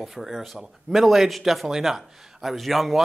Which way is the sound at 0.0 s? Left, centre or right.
Centre.